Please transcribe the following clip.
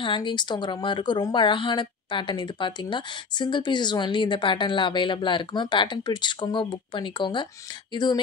Hangings தொங்குற மாதிரி இருக்கும். ரொம்ப அழகான பேட்டர்ன் இது. பார்த்தீங்கன்னா single pieces only இந்த பேட்டர்னில் அவைலபிளாக இருக்குமா. பேட்டர்ன் பிடிச்சிருக்கோங்க புக் பண்ணிக்கோங்க. இதுவுமே.